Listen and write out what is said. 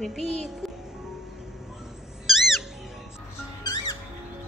Baby.